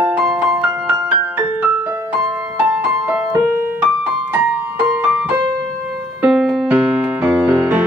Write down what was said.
(no speech)